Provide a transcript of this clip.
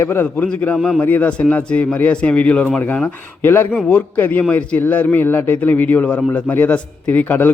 பேர் அதை புரிஞ்சுக்கிறாம மரியதாஸ் என்னாச்சு, மரியாஸ் ஏன் வீடியோவில் வர மாட்டேங்காங்கன்னா, எல்லாருக்குமே ஒர்க் அதிகமாயிருச்சு. எல்லாருமே எல்லா டயத்துலையும் வீடியோவில் வர முடியல. மரியாதாஸ் திரு கடலுக்கு.